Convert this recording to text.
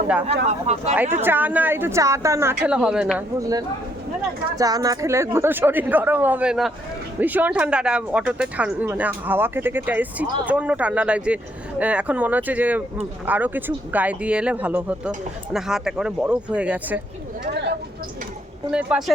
আর একটু চা না, একটু চাটা না খেলে হবে না, বুঝলেন? চা না খেলে শরীর গরম হবে না। ভীষণ ঠান্ডা, অটোতে মানে হাওয়া খেতে খেতে এসেছি, প্রচণ্ড ঠান্ডা লাগছে। এখন মনে হচ্ছে যে আরও কিছু গায়ে দিয়ে এলে ভালো হতো, মানে হাত একেবারে বরফ হয়ে গেছে। পাশে।